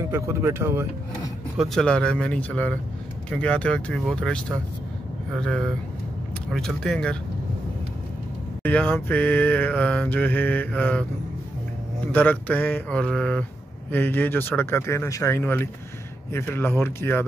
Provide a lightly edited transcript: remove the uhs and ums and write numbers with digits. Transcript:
पे खुद बैठा हुआ है, खुद चला रहा है, मैं नहीं चला रहा, क्योंकि आते वक्त भी बहुत रश था। और अभी चलते हैं घर। यहाँ पे जो है दरख्त हैं और ये जो सड़क आती है ना शाहीन वाली, ये फिर लाहौर की याद।